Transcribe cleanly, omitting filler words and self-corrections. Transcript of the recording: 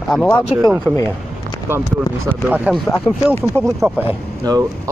I'm allowed to film from here. You can't film inside buildings. I can film from public property. No.